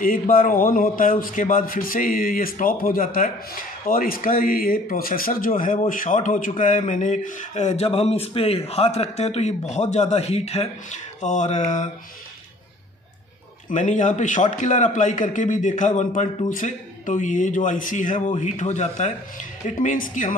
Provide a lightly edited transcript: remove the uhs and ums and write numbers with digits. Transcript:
एक बार ऑन होता है उसके बाद फिर से ये स्टॉप हो जाता है और इसका ये प्रोसेसर जो है वो शॉर्ट हो चुका है। मैंने जब हम इस पर हाथ रखते हैं तो ये बहुत ज़्यादा हीट है और मैंने यहाँ पे short killer apply करके भी देखा 1.2 से, तो ये जो आईसी है वो हीट हो जाता है। It means कि हम।